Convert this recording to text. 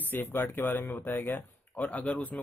Safeguard के बारे में बताया गया है, और अगर उसमें।